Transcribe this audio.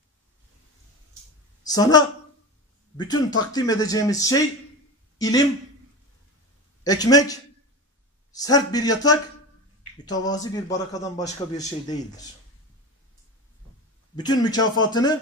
Sana bütün takdim edeceğimiz şey ilim, ekmek, sert bir yatak, mütevazi bir barakadan başka bir şey değildir. Bütün mükafatını